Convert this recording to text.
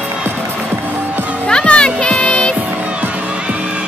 Come on, Case!